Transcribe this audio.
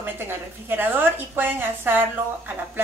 Meten al refrigerador y pueden asarlo a la plancha.